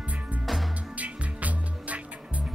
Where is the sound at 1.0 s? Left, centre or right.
Right.